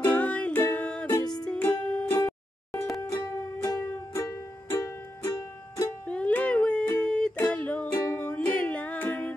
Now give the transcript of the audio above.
I love you still? Will I wait a lonely life?